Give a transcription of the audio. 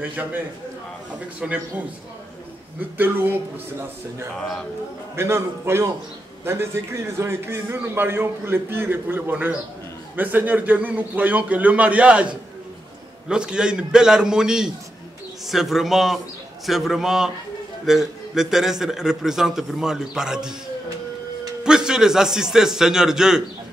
Benjamin avec son épouse. Nous te louons pour cela, Seigneur. Maintenant, nous croyons. Dans les écrits, ils ont écrit, nous nous marions pour le pire et pour le bonheur. Mais Seigneur Dieu, nous, nous croyons que le mariage, lorsqu'il y a une belle harmonie, c'est vraiment, le terrestre représente vraiment le paradis. Puisses-tu les assister, Seigneur Dieu.